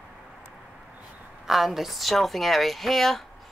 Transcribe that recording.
And this shelving area here.